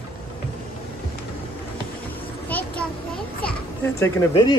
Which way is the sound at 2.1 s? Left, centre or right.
Centre.